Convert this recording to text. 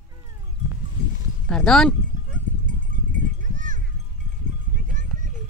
Pardon.